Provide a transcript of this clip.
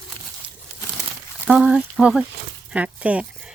โอ้ยโอ้ยหักแท้